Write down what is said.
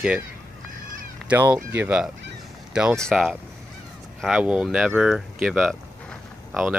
It. Don't give up. Don't stop. I will never give up. I will never.